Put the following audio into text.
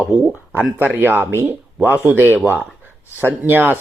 అంతర్యామి వాసుదేవ.